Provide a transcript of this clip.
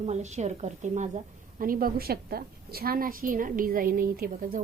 तुम्हाला शेअर करते माझा. आणि बघू शकता, छान अशी ना डिझाईन आहे इथे बघा.